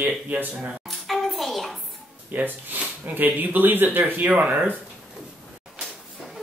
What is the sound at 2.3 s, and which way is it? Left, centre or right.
Speech, right.